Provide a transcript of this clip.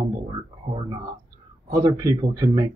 Humble or not. Other people can make